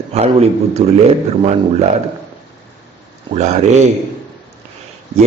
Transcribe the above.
வாழ்வொளி புத்தூரிலே பெருமான் உள்ளாரே.